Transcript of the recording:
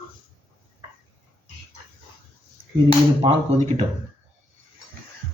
இது பால் கொதிக்கட்டும்.